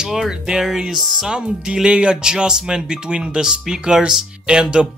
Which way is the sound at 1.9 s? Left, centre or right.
Right.